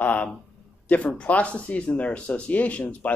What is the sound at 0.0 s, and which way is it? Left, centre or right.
A man's voice, left.